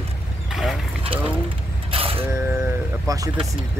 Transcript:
Né? Então, a partir desse